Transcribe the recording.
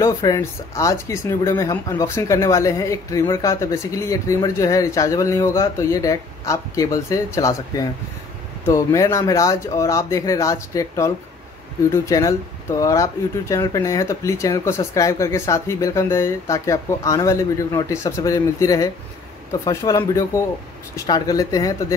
Hello friends, आज की इस न्यू वीडियो में हम अनबॉक्सिंग करने वाले हैं एक ट्रिमर का। तो बेसिकली ये ट्रिमर जो है रिचार्जेबल नहीं होगा, तो ये डायरेक्ट आप केबल से चला सकते हैं। तो मेरा नाम है राज और आप देख रहे हैं Raj tech talk YouTube channel. तो अगर आप यूट्यूब चैनल पर नए हैं तो प्लीज़ चैनल को सब्सक्राइब करके साथ ही बेल आइकन दें ताकि आपको आने वाले वीडियो की नोटिस सबसे पहले मिलती रहे। तो first of all हम वीडियो को स्टार्ट कर लेते हैं। तो।